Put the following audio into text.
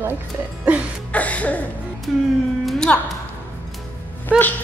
Likes it. Mwah. Boop.